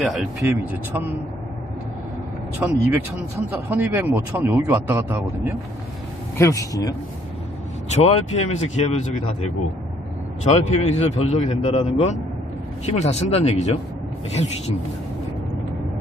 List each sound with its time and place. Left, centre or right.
2.6 s speech: centre
6.3 s speech: centre
7.9 s a man's voice: left